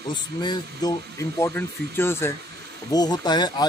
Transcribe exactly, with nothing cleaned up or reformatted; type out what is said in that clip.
उसमें जो important features है वो होता है। आज।